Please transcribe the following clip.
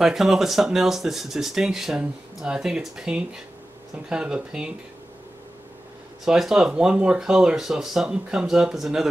I come up with something else that's a distinction, I think it's pink, some kind of a pink. So I still have one more color, so if something comes up as another